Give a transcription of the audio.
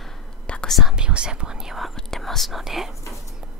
たくさん美容セブンには売ってますので。